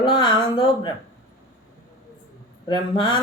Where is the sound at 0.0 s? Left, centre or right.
Left.